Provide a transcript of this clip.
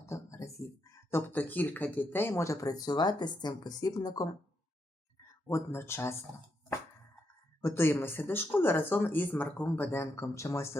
Разів. Тобто кілька дітей може працювати з цим посібником одночасно. Готуємося до школи разом із Марком Баденком. Вчимося.